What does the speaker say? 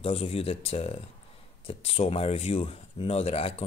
Those of you that saw my review know that I